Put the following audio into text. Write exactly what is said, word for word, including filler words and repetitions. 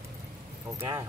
Câu cá.